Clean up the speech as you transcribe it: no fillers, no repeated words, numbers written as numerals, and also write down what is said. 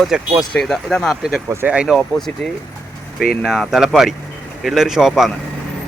Check post ഇതാണ് RTO check post. അതിന്റെ opposite പിന്നെ തലപ്പാടി ഉള്ളൊരു ഷോപ്പാണ്.